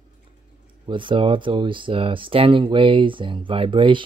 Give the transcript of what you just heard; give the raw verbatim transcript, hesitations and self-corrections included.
with all those uh, standing waves and vibrations.